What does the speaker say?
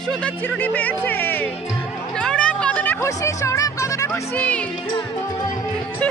সুন্দর চিরুনি পেয়েছে। সৌরভ কতটা খুশি, সৌরভ কতটা খুশি।